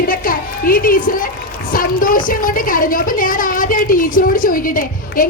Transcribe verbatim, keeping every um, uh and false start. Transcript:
ഈ ടീച്ചർ സന്തോഷം കൊണ്ട് കരഞ്ഞു. അപ്പൊ ഞാൻ ആദ്യം ടീച്ചറോട് ചോദിക്കട്ടെ.